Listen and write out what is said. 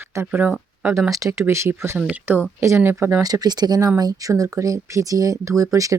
তারপরেও পাবদা মাছটা একটু বেশি পছন্দের। তো এই জন্য পাবদা মাছটা ফ্রিজ থেকে নামাই, সুন্দর করে ভিজিয়ে ধুয়ে পরিষ্কার।